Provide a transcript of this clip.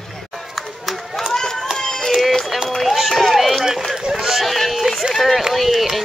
Here's Emily Shoopman. She's currently in